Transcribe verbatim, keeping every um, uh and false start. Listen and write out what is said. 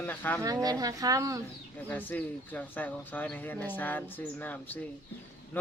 นะครับ หาเงินหาคำ แล้วก็ซื้อเครื่องใช้ของซอยในเฮือนในซานซื้อน้ำซื้อ